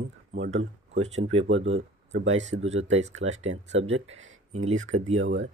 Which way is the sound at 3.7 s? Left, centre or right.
Right.